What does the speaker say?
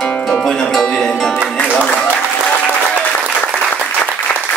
Lo pueden aplaudir a él también, ¿eh? Vamos.